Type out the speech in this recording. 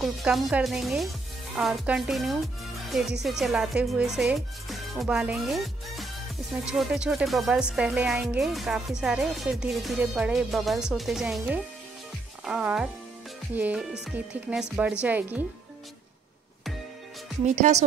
कम कर देंगे और कंटिन्यू तेज़ी से चलाते हुए इसे उबालेंगे। इसमें छोटे छोटे बबल्स पहले आएंगे काफ़ी सारे, फिर धीरे धीरे बड़े बबल्स होते जाएंगे और ये इसकी थिकनेस बढ़ जाएगी। मीठा।